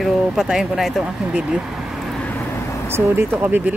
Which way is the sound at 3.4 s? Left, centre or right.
Right.